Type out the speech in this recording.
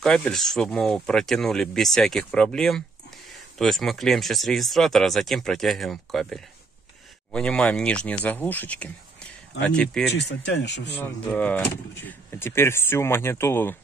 Кабель, чтобы мы его протянули без всяких проблем. То есть мы клеим сейчас регистратор, а затем протягиваем кабель. Вынимаем нижние заглушечки. А теперь чисто тянешь и все. Ну, да. А теперь всю магнитолу.